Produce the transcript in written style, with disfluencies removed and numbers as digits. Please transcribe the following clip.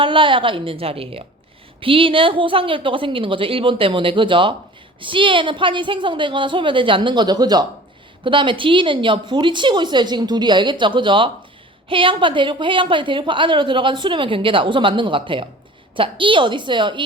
히말라야가 있는 자리예요. B는 호상열도가 생기는 거죠. 일본 때문에. 그죠? C에는 판이 생성되거나 소멸되지 않는 거죠. 그죠? 그 다음에 D는요. 부리치고 있어요. 지금 둘이. 알겠죠? 그죠? 해양판, 대륙판, 해양판이 대륙판 안으로 들어간 수렴형 경계다. 우선 맞는 것 같아요. 자, E 어디 있어요?